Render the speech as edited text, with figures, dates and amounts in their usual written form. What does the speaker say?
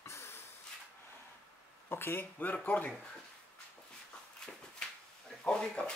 Okay, we're recording. Recording.